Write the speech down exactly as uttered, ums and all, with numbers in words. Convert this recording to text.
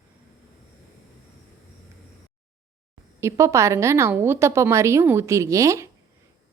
இப்போ பாருங்கள், நான் ஊத்தப்பம் மாதிரியும் ஊற்றிருக்கேன்.